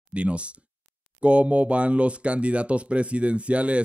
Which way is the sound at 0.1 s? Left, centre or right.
Right.